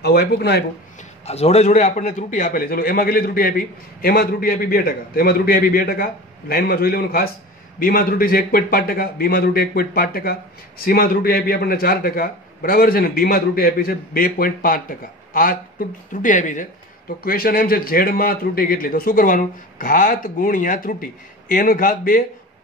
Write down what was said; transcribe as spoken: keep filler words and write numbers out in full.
આવું આપ્યું કે ના આપ્યું? આ જોડે જોડે આપણને ત્રુટી આપેલી. ચલો, એમાં કેટલી ત્રુટી આપી? એમાં ત્રુટી આપી બે ટકા. તો એમાં ત્રુટી આપી બે ટકા, લાઈનમાં જોઈ લેવાનું ખાસ. બીમાં ત્રુટી છે એક પોઈન્ટ પાંચ ટકા, બીમાં ત્રુટી એક પોઈન્ટ પાંચ ટકા, સીમાં ત્રુટી આપી આપણને ચાર ટકા, બરાબર છે ને? ડીમાં ત્રુટી આપી છે બે પોઈન્ટ પાંચ ટકા. આ ત્રુટી આપી છે. તો ક્વેશ્ચન એમ છે, ઝેડમાં ત્રુટી કેટલી? તો શું કરવાનું? ઘાત ગુણ્યા ત્રુટી. એનો ઘાત બે.